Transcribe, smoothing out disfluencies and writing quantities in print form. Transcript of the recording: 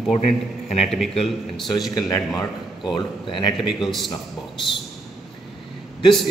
Important anatomical and surgical landmark called the anatomical snuffbox. This